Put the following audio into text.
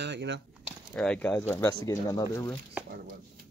You know. Alright, guys, we're investigating another room. Spider web.